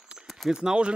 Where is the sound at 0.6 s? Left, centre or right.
Right.